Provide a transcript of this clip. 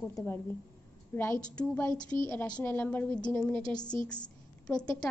করতে পারবি। Write 2 by 3 rational number with denominator 6। প্রত্যেকটা।